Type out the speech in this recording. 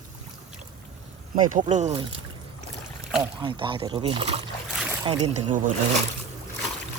ไม่พบเลย อ๋อให้ตายแต่โรบิน ให้ดิ้นถึงโรเบิร์ตเลย